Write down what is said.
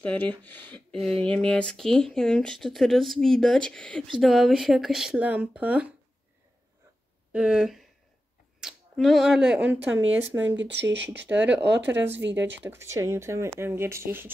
Niemiecki. Nie wiem, czy to teraz widać. Przydałaby się jakaś lampa. No, ale on tam jest na MG34. O, teraz widać tak w cieniu ten MG34.